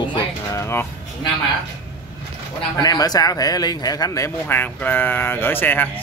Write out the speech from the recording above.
Phượt ngon. Anh em ở xa có thể liên hệ Khánh để mua hàng hoặc là gửi xe ha.